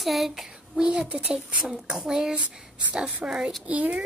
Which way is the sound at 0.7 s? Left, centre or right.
Centre.